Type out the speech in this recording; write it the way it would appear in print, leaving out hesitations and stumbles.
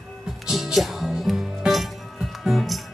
Ciao.